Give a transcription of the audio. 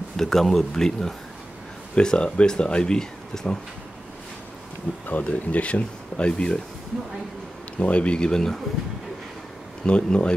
The gum will bleed. Where's the IV just now? Or the injection? IV, right? No IV. No IV given. No IV.